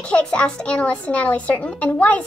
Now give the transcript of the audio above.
Kicks asked analyst Natalie Certain, and why is